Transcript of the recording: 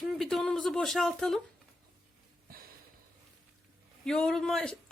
Şimdi bidonumuzu boşaltalım. Yoğrulma